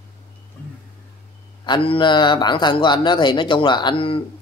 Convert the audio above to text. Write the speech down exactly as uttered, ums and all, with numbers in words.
Anh bản thân của anh đó thì nói chung là anh.